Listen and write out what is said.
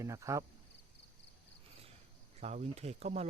นะครับ สาววินเทจก็มา